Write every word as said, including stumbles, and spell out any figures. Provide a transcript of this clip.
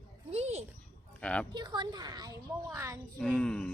นี่ ครับ ที่คนถ่ายเมื่อวาน อืม